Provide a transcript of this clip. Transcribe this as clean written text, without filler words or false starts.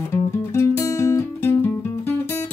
(no speech)